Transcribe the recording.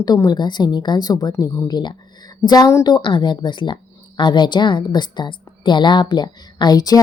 तो मुलगा सैनिकांसोबत निघून गेला. जाऊन तो आव्यात बसला. आव्याच्या आत बसताच त्याला आपल्या आईची.